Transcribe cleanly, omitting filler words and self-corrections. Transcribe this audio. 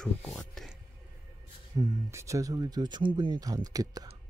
좋을 것 같아. 뒷좌석에도 충분히 다 앉겠다.